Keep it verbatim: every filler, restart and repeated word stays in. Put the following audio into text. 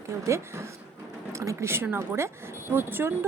ওদের, মানে কৃষ্ণনগরে প্রচণ্ড।